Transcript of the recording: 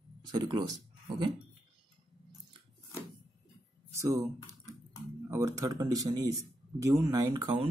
Sorry, close. Okay, so our third condition is give 9 count.